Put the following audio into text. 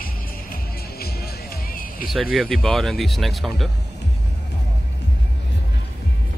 This side we have the bar and the snacks counter.